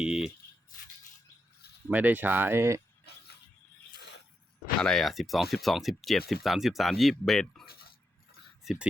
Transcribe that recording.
ไม่ได้ใช้ อะไรอ่ะ12 12 17 13 13 21 14